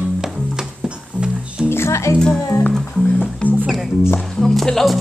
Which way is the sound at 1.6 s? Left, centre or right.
Left.